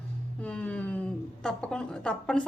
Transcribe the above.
తప్పనిసరి.